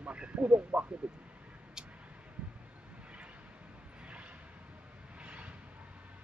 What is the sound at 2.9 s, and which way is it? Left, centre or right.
Vehicle, right.